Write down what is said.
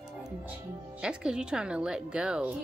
And change. That's because you're trying to let go.